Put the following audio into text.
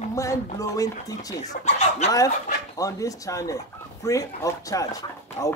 Mind-blowing teachings live on this channel, free of charge. I will